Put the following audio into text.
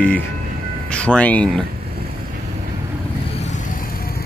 Train.